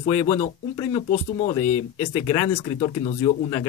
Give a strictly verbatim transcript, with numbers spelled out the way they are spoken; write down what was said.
Fue, bueno, un premio póstumo de este gran escritor que nos dio una